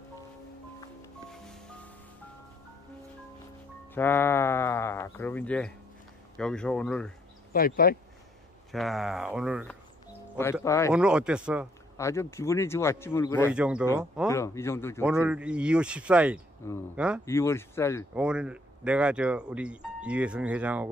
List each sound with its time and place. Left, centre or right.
1.3 s music: centre
3.9 s speech: centre
7.5 s speech: left
8.7 s speech: centre
10.6 s speech: centre
10.9 s speech: centre
12.0 s speech: centre
13.5 s speech: centre
14.3 s speech: centre
15.2 s speech: centre
17.2 s speech: centre
18.1 s speech: centre